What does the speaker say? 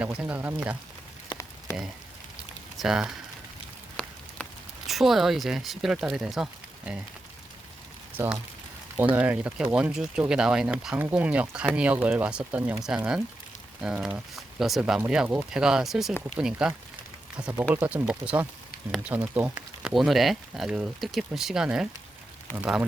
생각을 합니다. 예. 자, 추워요. 이제 11월 달에 돼서. 예. 그래서 오늘 이렇게 원주 쪽에 나와 있는 반곡역, 간이역을 왔었던 영상은 이것을 마무리하고 배가 슬슬 고프니까 가서 먹을 것 좀 먹고선 저는 또 오늘의 아주 뜻깊은 시간을 마무리.